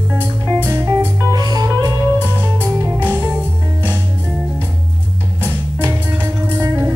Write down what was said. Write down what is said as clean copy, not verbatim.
(no speech)